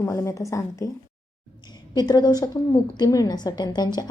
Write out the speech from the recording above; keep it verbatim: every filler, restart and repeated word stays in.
तुम्हाला मी आता सांगते. पितृदोषातून मुक्ती मिळण्यासाठी आणि त्यांच्या.